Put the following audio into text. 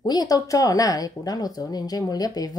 Kuv yeej tau tso na. Kuv dab laug txawm ua niag ntsej muag liab pes vog.